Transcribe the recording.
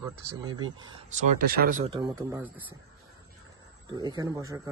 করতেছে, মেবি 6টা 6:30টার মতন বাজতেছে। তো এখানে বসার।